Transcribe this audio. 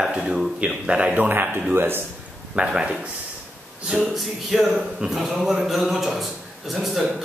Have to do, that I don't have to do as mathematics. So see here, Transformer, there is no choice. In the sense that